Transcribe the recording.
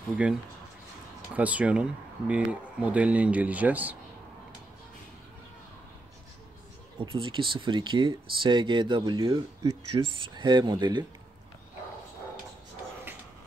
Bugün Casio'nun bir modelini inceleyeceğiz. 3202 SGW 300H modeli.